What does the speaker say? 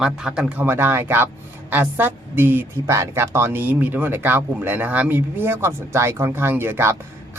ารถทักกันเข้ามาได้ครับ @ZDT8 ครับตอนนี้มีทั้งหมดใน9กลุ่มแล้วนะฮะมีพี่ๆให้ความสนใจค่อนข้างเยอะครับ